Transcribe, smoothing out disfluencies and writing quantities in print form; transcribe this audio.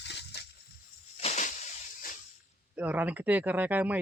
रान किती एकर आहे काय माहिती.